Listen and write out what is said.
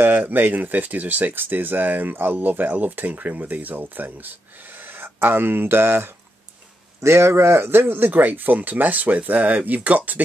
Made in the 50s or 60s. I love it. I love tinkering with these old things. And they're great fun to mess with. You've got to be